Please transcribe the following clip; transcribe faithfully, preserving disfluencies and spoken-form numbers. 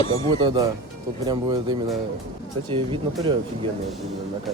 Как будто да. Тут прям будет именно. Кстати, вид в натуре офигенный вот именно на.